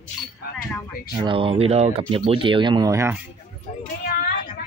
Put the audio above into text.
Là video cập nhật buổi chiều nha mọi người ha.